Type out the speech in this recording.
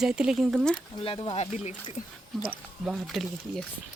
പഞ്ചായത്തിലേക്ക് നിൽക്കുന്ന അല്ലാതെ വാർഡിലേക്ക്. വാർഡിലേക്ക്, യെസ്.